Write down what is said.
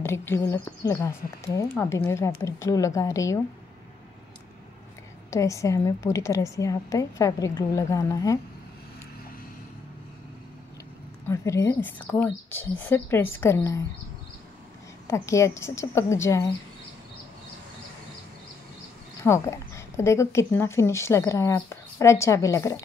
Fabric glue लगा सकते हो। अभी मैं फैब्रिक ग्लू लगा रही हूँ। तो ऐसे हमें पूरी तरह से यहाँ पे फैब्रिक ग्लू लगाना है और फिर इसको अच्छे से प्रेस करना है ताकि अच्छे से चिपक जाए। हो गया। तो देखो कितना फिनिश लग रहा है आप, और अच्छा भी लग रहा है।